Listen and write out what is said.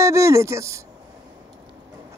Шевелитесь.